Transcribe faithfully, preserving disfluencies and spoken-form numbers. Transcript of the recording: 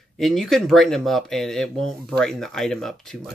And you can brighten them up and it won't brighten the item up too much.